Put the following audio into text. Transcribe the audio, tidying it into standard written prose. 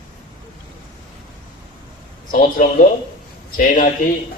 సంవత్సరంలో చైనాకి.